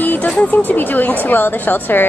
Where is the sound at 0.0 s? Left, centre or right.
Left.